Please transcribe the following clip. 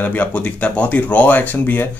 भी आपको दिखता है, बहुत ही रॉ एक्शन भी है।